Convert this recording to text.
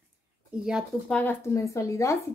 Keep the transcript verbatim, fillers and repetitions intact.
Y ya tú pagas tu mensualidad. Si